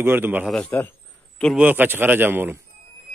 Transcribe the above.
Gördüm arkadaşlar. Dur bu çıkaracağım oğlum.